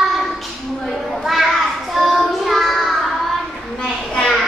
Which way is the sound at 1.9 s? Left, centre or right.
Centre.